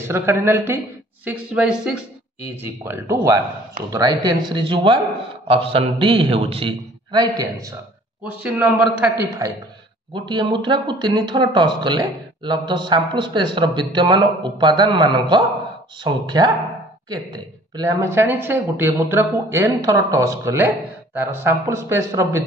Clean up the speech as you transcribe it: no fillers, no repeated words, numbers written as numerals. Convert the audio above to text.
ର cardinality 6 by 6 is equal to 1. So the right answer is 1. Option D ହେଉଛି right answer. Question number 35. ଗୋଟିଏ ମୁଦ୍ରାକୁ ତିନି ଥର toss କଲେ ଲବ୍ଧ ସାମ୍ପଲ ସ୍ପେସ୍ର ବିଦ୍ୟମାନ ଉପାଦାନମାନଙ୍କ ସଂଖ୍ୟା କେତେ? ପିଲେ, ଆମେ ଜାଣିଛେ ଗୋଟିଏ ମୁଦ୍ରାକୁ ଏନ୍ ଥର ଟସ୍ କଲେ ତାର ସାମ୍ପଲ ସ୍ପେସ୍ର।